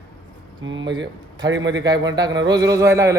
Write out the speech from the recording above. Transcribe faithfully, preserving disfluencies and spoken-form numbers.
म्हणजे थाळीमध्ये काय पण टाकणं रोज रोज व्हायला लागलं.